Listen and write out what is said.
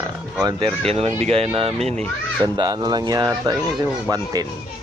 130 na lang bigay namin eh. 100 na lang yata. Yun, 110.